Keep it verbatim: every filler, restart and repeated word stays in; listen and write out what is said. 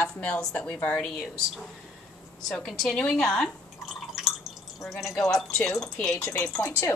Mils that we've already used. So continuing on, we're going to go up to a pH of eight point two.